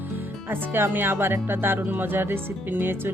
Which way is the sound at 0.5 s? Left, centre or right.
Right.